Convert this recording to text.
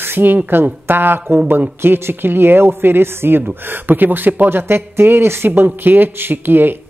Se encantar com o banquete que lhe é oferecido, porque você pode até ter esse banquete que é